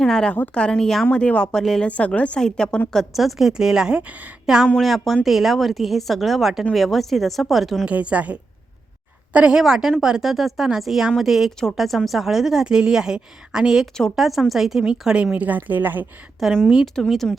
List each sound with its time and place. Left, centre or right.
0.0 s a woman's voice: centre
1.5 s a woman's voice: centre
1.8 s a woman's voice: left
2.9 s a woman's voice: centre
4.8 s a woman's voice: centre
7.9 s a woman's voice: right
9.6 s a woman's voice: centre; by 16.0 s right
16.4 s a woman's voice: centre
16.8 s a woman's voice: centre